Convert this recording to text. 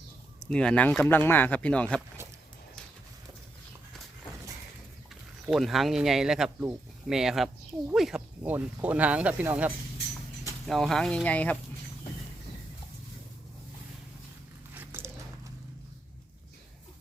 เนื้อหนังกำลังมาครับพี่น้องครับ โคนหางใหญ่ๆเลยครับ ลูกแม่ครับอุ้ยครับโงนโคนหางครับพี่น้องครับ เงาหางใหญ่ๆครับ